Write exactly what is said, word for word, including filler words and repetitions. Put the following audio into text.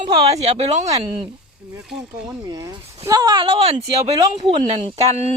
พอว่าสิเอาไปลงอัน เมียโค้งกองมันเมีย แล้วว่าแล้วอันสิเอาไปลงพุ่นนั่นกัน